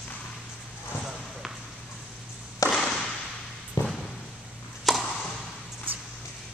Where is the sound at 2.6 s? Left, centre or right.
Left.